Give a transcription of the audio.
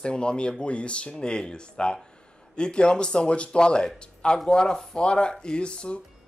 Têm o nome Egoiste neles, tá? E que ambos são eau de toilette. Agora, fora isso,